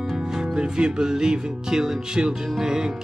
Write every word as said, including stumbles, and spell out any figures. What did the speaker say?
But if you believe in killing children and